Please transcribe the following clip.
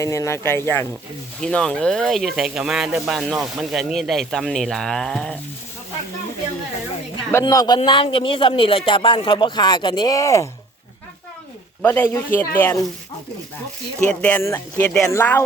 นี่นะไก่ย่างพี่น้องเอ้ยอยู่ใส่กับมาเด้อบ้านนอกมันก็มีได้ซ้ำนี่ล่ะ บ้านนอกบ้านนานก็มีซ้ำนี่ล่ะจ้าบ้านคอยบ่ขากันเด้ บ่ได้อยู่เขตแดน เขตแดนลาว